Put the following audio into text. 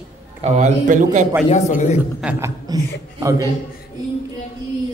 Cabal, peluca de payaso, le digo. Ok. En creatividad.